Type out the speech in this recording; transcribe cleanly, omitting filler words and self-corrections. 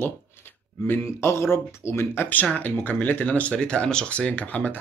من أغرب ومن أبشع المكملات اللي أنا اشتريتها أنا شخصيا كمحمد.